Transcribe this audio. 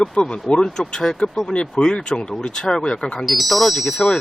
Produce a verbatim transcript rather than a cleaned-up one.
끝부분, 오른쪽 차의 끝부분이 보일 정도 우리 차하고 약간 간격이 떨어지게 세워야.